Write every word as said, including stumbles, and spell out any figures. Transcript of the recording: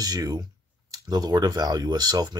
You, the Lord of Value, a self-made